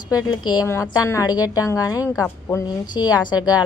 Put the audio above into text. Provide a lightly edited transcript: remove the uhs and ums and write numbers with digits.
హాస్పిటల్కి ఏ మొత్తాన్ని అడిగెట్టంగానే ఇంక అప్పటి నుంచి అసలు.